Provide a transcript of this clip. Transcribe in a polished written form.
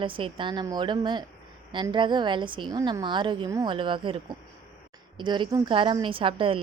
சேர்த்தா நம்ம உடம்பு நன்றாக வேலை செய்யும், நம்ம ஆரோக்கியமும் வலுவாக இருக்கும். இது வரைக்கும் காராமணி சாப்பிட்டது.